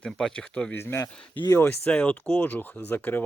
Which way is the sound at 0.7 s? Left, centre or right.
Left.